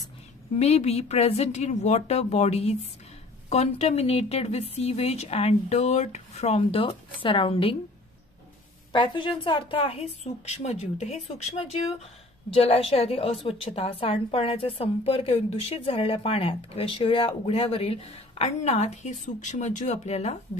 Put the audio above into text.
May be present in water bodies contaminated with sewage and dirt from the surrounding. पॅथोजनचा अर्थ आहे सूक्ष्मजीव. तर हे सूक्ष्मजीव जलाशयातील अस्वच्छता, सांडपाण्याचा संपर्क येऊन दूषित झालेल्या पाण्यात किंवा शिळ्या उघड्यावरील अन्नात हे सूक्ष्मजीव आपल्याला.